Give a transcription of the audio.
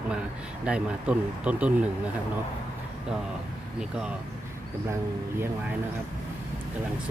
มาได้มาต้นหนึ่งนะครับเนาะ ก็นี่ก็กำลังเลี้ยงไว้นะครับ กำลัง